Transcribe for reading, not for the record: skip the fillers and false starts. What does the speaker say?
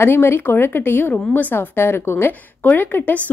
அதே மாதிரி கொழுக்கட்டையும் ரொம்ப சாஃப்டாக இருக்குங்க. கொழுக்கட்டை.